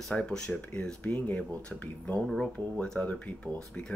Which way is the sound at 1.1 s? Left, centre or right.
Left.